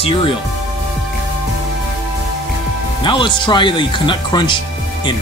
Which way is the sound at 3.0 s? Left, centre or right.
Centre.